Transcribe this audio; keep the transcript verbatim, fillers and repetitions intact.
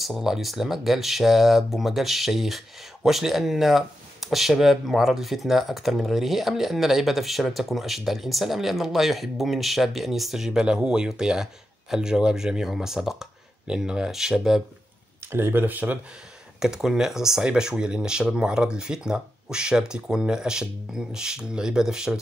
صلى الله عليه وسلم قال شاب وما قالش شيخ؟ واش لأن الشباب معرض للفتنة أكثر من غيره، أم لأن العبادة في الشباب تكون أشد على الإنسان، أم لأن الله يحب من الشاب أن يستجيب له ويطيعه؟ الجواب جميع ما سبق، لأن الشباب العبادة في الشباب كتكون صعيبة شوية، لأن الشباب معرض للفتنة، والشاب تيكون أشد العبادة في الشباب.